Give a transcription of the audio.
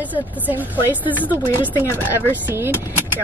It's at the same place. This is the weirdest thing I've ever seen. Here,